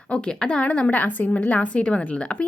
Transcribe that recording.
Okay, അതാണ് നമ്മുടെ assignment last date വന്നിട്ടുള്ളത്. അപ്പോൾ ഈ